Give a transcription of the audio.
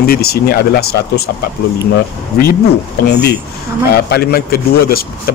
Di sini adalah 145,000 pengundi. Parlimen kedua.